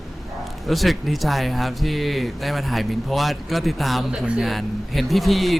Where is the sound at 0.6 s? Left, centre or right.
Centre.